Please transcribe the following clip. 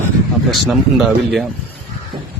ആ പ്രശ്നം ഉണ്ടാവില്ല.